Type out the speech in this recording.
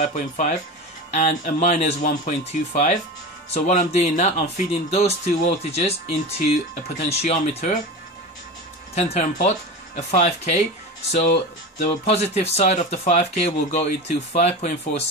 5.5 and a minus 1.25. So what I'm doing now, I'm feeding those two voltages into a potentiometer, 10 turn pot, a 5K. So the positive side of the 5K will go into 5.4.